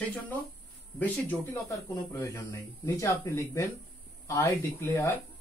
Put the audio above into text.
সেই জন্য বেশি জটিলতার কোনো প্রয়োজন নেই। নিচে আপনি লিখবেন I declare.